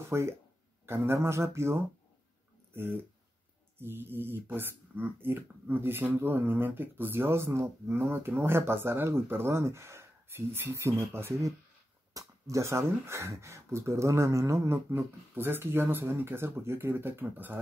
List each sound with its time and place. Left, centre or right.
0.1 s speech: right
2.7 s speech: right